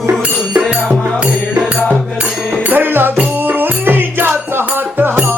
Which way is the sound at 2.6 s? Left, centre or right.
Right.